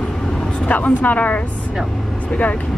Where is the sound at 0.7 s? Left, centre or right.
Left.